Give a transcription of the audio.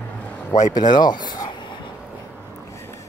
Wiping it off.